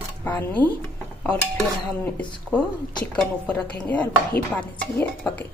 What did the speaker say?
पानी और फिर हम इसको चिकन ऊपर रखेंगे और वही पानी से ये पकेगा।